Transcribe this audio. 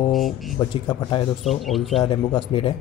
बच्ची का पटा है दोस्तों और दूसरा रेनबो का स्प्लिट है।